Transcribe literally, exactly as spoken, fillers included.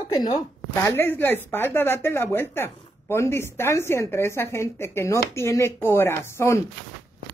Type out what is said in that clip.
Que no. Dales la espalda, date la vuelta. Pon distancia entre esa gente que no tiene corazón.